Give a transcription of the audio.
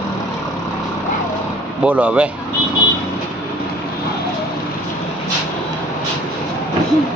બોલો હવે.